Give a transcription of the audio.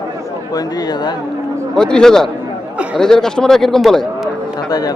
35,000। 35,000। আর এই যে কাস্টমাররা কিরকম বলে? 27।